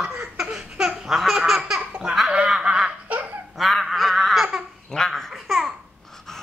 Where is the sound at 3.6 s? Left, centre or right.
Centre.